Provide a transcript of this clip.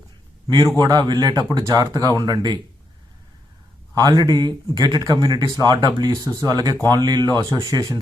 మీరు కూడా వెళ్ళేటప్పుడు జాగ్రత్తగా ఉండండి. ఆల్రెడీ గేటెడ్ కమ్యూనిటీస్లో ఆర్డబ్ల్యూఎస్, అలాగే కాలనీల్లో అసోసియేషన్స్.